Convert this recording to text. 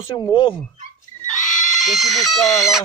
Sem um ovo. Tem que buscar lá.